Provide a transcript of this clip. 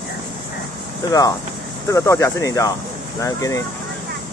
这个豆荚是你的，来给你。